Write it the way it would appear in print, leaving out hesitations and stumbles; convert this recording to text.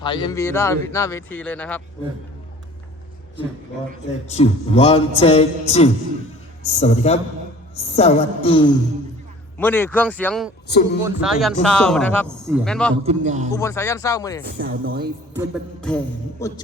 ถ่าย MV หน้าเวทีเลยนะครับ One take two สวัสดีครับ สวัสดี มื้อนี้เครื่องเสียงอุบลสายันซาวนะครับ แม่นบ่ ของทีมงาน อุบลสายันซาวมื้อนี้ สาวน้อยเพชรบันแพงโอ้